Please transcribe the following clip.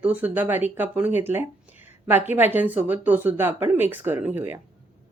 तो सुद्धा बारीक कापून घेतला आहे. बाकी भाज्यांसोबत तो सुद्धा आपण मिक्स करून घेऊया.